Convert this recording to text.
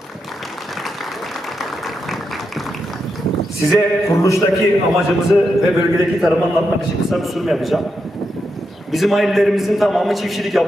Size kuruluştaki amacımızı ve bölgedeki tarımı anlatmak için kısa bir sunum yapacağım. Bizim ailelerimizin tamamı çiftçilik yapıyor.